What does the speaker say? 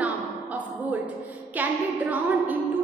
Of gold can be drawn into